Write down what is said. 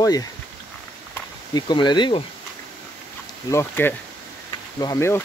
Y como le digo, los amigos.